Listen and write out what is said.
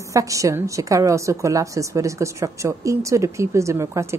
Defection, Shekarau also collapsed his political structure into the People's Democratic